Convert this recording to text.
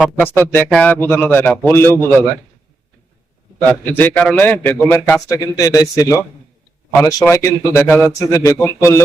সব কাজ তো দেখা বোঝানো যায় না, বললেও বোঝা যায়। যে কারণে বেগমের কাজটা কিন্তু এটাই ছিল। অনেক সময় কিন্তু দেখা যাচ্ছে যে বেগম করলেও।